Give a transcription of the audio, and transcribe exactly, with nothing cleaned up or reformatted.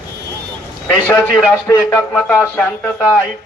देशाची राष्ट्रीय एकात्मता, शांतता, ऐक्य.